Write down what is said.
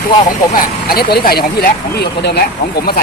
ตัวของผมอ่ะอันนี้ตัวที่ใส่เนี่ยของพี่แล้วของพี่ตัวเดิมแล้วของผมมาใส่